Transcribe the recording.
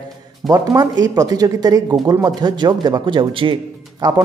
ବର୍ତ୍ତମାନ ଏହି ପ୍ରତିଯୋଗିତାରେ ଗୁଗୁଲ ମଧ୍ୟ ଯୋଗ ଦେବାକୁ ଯାଉଛି। ଆପଣ।